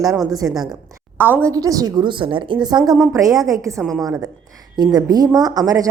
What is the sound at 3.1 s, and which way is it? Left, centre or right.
A woman's voice, right.